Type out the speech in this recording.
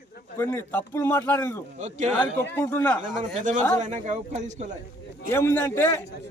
కొన్ని తప్పులు మాట్లాడినారు, దానికి ఒప్పుకుంటున్నా. ఏముందంటే.